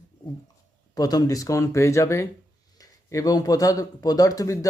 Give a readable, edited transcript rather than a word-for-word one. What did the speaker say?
প্রথম ডিসকাউন্ট পেয়ে যাবে। এবং পদার্থবিদ্যা।